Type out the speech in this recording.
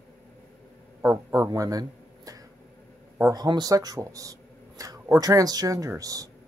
or women, or homosexuals, or transgenders.